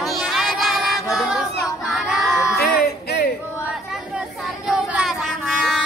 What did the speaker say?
Ini adalah kelompok para kuat dan besar juga sangat.